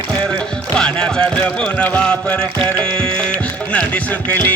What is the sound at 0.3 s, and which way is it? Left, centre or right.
Music, centre.